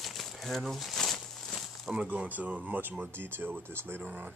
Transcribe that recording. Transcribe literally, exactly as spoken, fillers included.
Panel. I'm gonna go into much more detail with this later on.